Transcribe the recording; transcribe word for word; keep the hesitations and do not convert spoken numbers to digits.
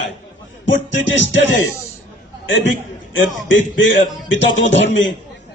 প্রত্যেকটি স্টেটে এই বিতর্ক ধর্মী।